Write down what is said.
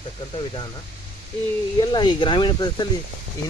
ತಕ್ಕಂಥ ವಿಧಾನ ಈ ಎಲ್ಲ ಈ ಗ್ರಾಮೀಣ ಪ್ರದೇಶದಲ್ಲಿ. ಈ.